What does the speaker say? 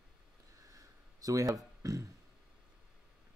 So we have